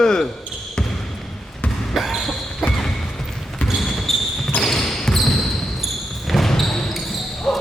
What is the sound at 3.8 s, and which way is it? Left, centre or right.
Basketball bounce, centre.